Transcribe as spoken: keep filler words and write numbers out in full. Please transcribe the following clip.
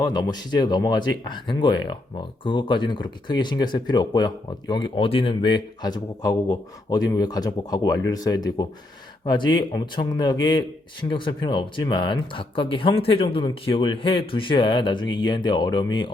너무 시제에 넘어가지 않은 거예요. 뭐 그것까지는 그렇게 크게 신경 쓸 필요 없고요. 어, 여기 어디는 왜 가정법 과거고 어디는 왜 가정법 과거 완료를 써야 되고 까지 엄청나게 신경 쓸 필요는 없지만 각각의 형태 정도는 기억을 해 두셔야 나중에 이해하는 데 어려움이.